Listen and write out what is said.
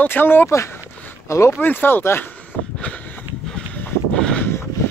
Gaan lopen, dan lopen we in het veld, hè.